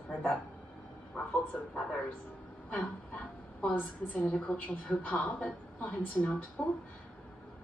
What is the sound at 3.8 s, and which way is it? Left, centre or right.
A woman's voice, left.